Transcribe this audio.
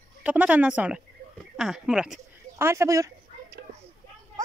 Topunu atandan sonra. Aha, Murad. Arifə buyur.